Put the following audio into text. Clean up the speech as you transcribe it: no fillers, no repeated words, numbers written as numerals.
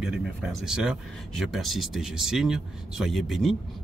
Bien-aimés frères et sœurs, je persiste et je signe. Soyez bénis.